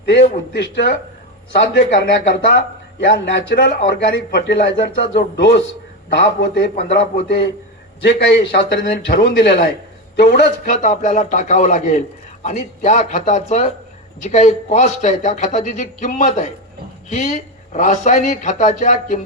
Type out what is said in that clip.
ते उद्दिष्ट साध्य करण्याकरता या नॅचरल ऑर्गॅनिक फर्टिलायझरचा जो डोस 10 पोते, 15 पोते जे काही शास्त्रज्ञांनी ठरवून दिलेलं आहे, तेवढंच खत आपल्याला टाकावं लागेल. आणि त्या खताचं जी काही कॉस्ट आहे, त्या खताची जी किंमत आहे, ही रासायनिक खताच्या किमती.